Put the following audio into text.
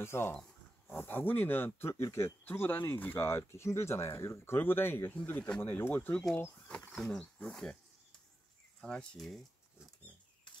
그래서 바구니는 이렇게 들고 다니기가 이렇게 힘들잖아요. 이렇게 걸고 다니기가 힘들기 때문에 요걸 들고 저는 이렇게 하나씩 이렇게.